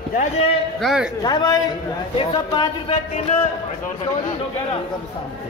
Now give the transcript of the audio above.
जय जय जय जय भाई, 105 रुपये 3।